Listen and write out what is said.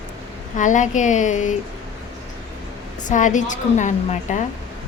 అలాగే సాధించుకున్నాను అనమాట.